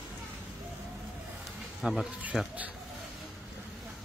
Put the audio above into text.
Navbatga tushyapti.